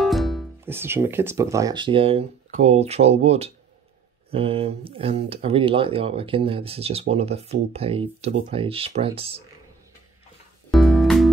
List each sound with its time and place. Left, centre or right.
0.0 s speech: centre
10.7 s music: centre